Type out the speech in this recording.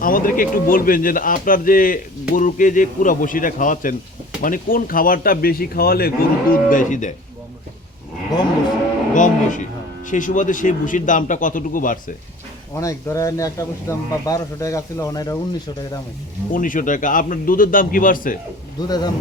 আমাদেরকে একটু বলবেন যে আপনার যে গরুকে যে কুড়া বসিটা খাওয়াচ্ছেন, মানে কোন খাবারটা বেশি খাওয়ালে গরু দুধ বেশি দেয়? গম বসি। গম বসি। সেই সুবাদে সেই ভুসির দামটা কতটুকু বাড়ছে? অনেক, ধরেন একটা বসির দাম 1200 টাকা ছিল, অনেক এটা 1900 টাকা দাম হয়েছে। 1900 টাকা। আপনার দুধের দাম কি বাড়ছে? দুধের দাম।